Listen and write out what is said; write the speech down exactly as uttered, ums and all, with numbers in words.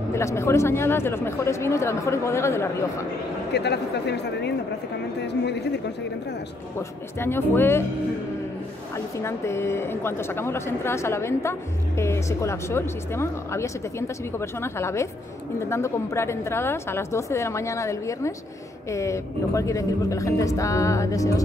De las mejores añadas, de los mejores vinos, de las mejores bodegas de La Rioja. ¿Qué tal aceptación está teniendo? Prácticamente es muy difícil conseguir entradas. Pues este año fue mmm, alucinante. En cuanto sacamos las entradas a la venta, eh, se colapsó el sistema. Había setecientas y pico personas a la vez intentando comprar entradas a las doce de la mañana del viernes, eh, lo cual quiere decir pues, que la gente está deseosa.